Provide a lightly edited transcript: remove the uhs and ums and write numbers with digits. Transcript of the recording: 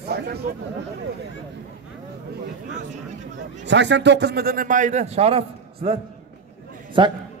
89 midi nima edi? Sharof, sizlar?